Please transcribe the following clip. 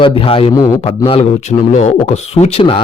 అధ్యాయము 14వ వచనంలో ఒక సూచన.